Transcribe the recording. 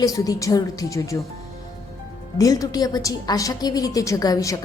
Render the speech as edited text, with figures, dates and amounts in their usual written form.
સુધી જરૂરથી જોજો. દિલ તૂટ્યા પછી આશા કેવી રીતે જગાવી શકાય?